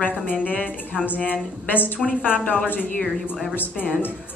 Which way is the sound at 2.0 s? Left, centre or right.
Left.